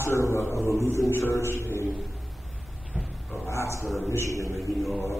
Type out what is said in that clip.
Of a Lutheran church in Alaska or Michigan that you know of.